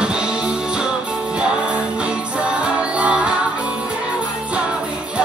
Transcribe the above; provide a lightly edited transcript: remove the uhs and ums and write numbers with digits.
ทุกอย่างให้เธอแล้วแม้ว่าเธอไม่เค